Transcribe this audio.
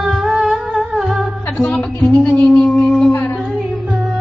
Sabi ko nga pag tinitingnan niya yung nameplate ko, parang